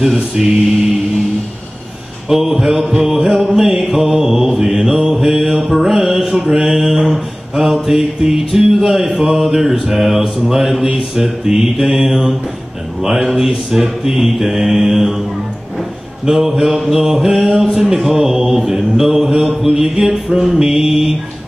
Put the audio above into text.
To the sea. Oh help, May Colvin, oh help, or I shall drown. I'll take thee to thy father's house and lightly set thee down, and lightly set thee down. No help, no help, said McColvin, no help will you get from me.